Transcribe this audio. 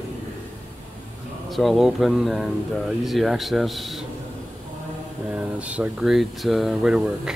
It's all open and easy access, and it's a great way to work.